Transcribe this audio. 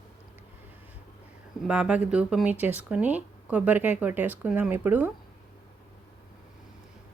బాబాకి ధూపం ఇచ్చేసుకొని కొబ్బరికాయ కొట్టేసుకుందాం ఇప్పుడు.